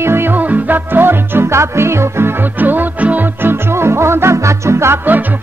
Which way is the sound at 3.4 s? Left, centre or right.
Right.